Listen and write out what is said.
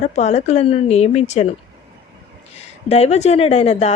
పాలకులను నియమించెను. దైవజనుడైన.